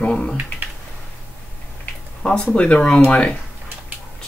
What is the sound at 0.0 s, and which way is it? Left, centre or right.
Speech, left.